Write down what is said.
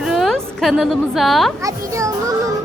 Kanalımıza Abone olmayı.